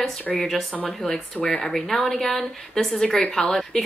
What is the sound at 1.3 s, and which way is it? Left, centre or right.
Speech, left.